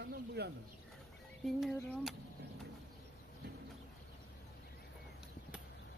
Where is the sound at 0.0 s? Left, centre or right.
Right.